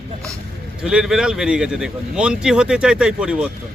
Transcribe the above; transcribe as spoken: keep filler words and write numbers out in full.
ঝুলির বেড়াল বেরিয়ে গেছে দেখুন। মন্ত্রী হতে চাই তাই পরিবর্তন।